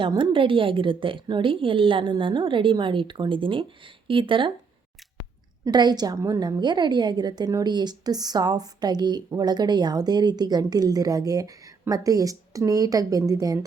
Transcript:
ಜಾಮೂನ್ ರೆಡಿಯಾಗಿರುತ್ತೆ. ನೋಡಿ, ಎಲ್ಲನೂ ನಾನು ರೆಡಿ ಮಾಡಿ ಇಟ್ಕೊಂಡಿದ್ದೀನಿ. ಈ ಥರ ಡ್ರೈ ಜಾಮೂನ್ ನಮಗೆ ರೆಡಿಯಾಗಿರುತ್ತೆ. ನೋಡಿ, ಎಷ್ಟು ಸಾಫ್ಟಾಗಿ ಒಳಗಡೆ ಯಾವುದೇ ರೀತಿ ಗಂಟಿಲ್ದಿರಾಗೆ ಮತ್ತು ಎಷ್ಟು ನೀಟಾಗಿ ಬೆಂದಿದೆ ಅಂತ.